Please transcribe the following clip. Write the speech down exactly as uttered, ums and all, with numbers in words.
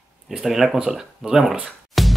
Está bien la consola. Nos vemos, raza.